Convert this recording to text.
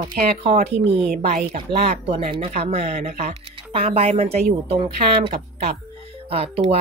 แค่ข้อที่มีใบกับรากตัวนั้นนะคะมานะคะ ตาใบมันจะอยู่ตรงข้ามกับ ตัว